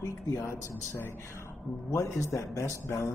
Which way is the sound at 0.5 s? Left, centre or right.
Left.